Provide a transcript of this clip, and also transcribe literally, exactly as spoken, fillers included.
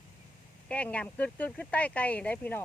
แกงยำกึดกึดคือไต้ไก่ได้พี่น้อง.